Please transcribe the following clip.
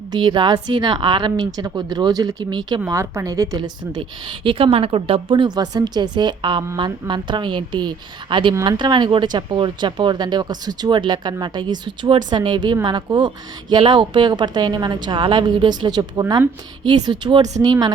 రాసిన ఆరంభించిన కొద్ది రోజులకి మీకే మార్పు అనేది తెలుస్తుంది. ఇక మనకు డబ్బును వశం చేసే ఆ మంత్రం ఏంటి? అది మంత్రం అని కూడా చెప్పకూడదండి, ఒక స్విచ్ వర్డ్ లెక్క అనమాట. ఈ స్విచ్ వర్డ్స్ అనేవి మనకు ఎలా ఉపయోగపడతాయని మనం చాలా వీడియోస్లో చెప్పుకున్నాం. ఈ స్విచ్ వర్డ్స్ని మన